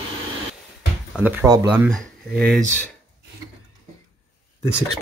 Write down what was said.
And the problem is this.